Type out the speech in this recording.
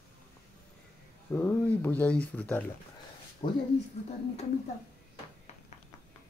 Uy, voy a disfrutarla. Voy a disfrutar mi camita.